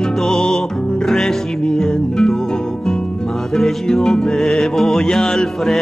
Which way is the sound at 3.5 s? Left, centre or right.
Centre.